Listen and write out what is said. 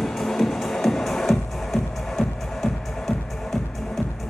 (no speech)